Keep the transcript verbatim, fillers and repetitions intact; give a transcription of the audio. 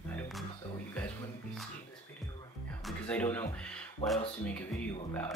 I don't think so. You guys wouldn't be seeing this video right now because I don't know what else to make a video about.